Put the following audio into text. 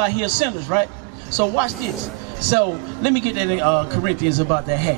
Here sinners, right? So watch this. So let me get that in Corinthians about that hat.